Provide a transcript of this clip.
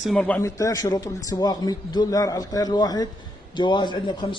400 طير، شروط السباق $100 على الطير الواحد، جواز عندنا ب5.